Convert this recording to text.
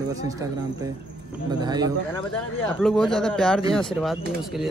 Instagram पे बधाई हो। आप लोग बहुत ज़्यादा प्यार दिए, आशीर्वाद दिए, उसके लिए।